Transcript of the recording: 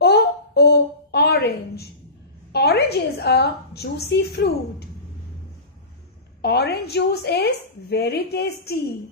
O, O, orange. Orange is a juicy fruit. Orange juice is very tasty.